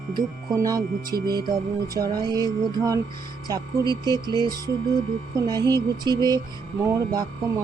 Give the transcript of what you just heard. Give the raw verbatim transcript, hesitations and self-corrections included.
দুঃখ না ঘুচিবে তব চড়ায়ে গোধন। চাকুরিতে ক্লেশ শুধু দুঃখ নাহি ঘুচিবে, মোর বাক্য।